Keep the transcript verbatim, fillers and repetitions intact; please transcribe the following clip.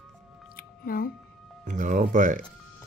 No. No, but.